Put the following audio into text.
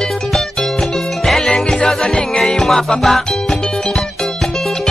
Nelengizozo ning'ei mwa papa.